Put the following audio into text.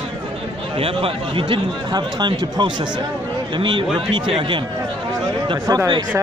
Yeah, but you didn't have time to process it. Let me repeat it again. The Prophet.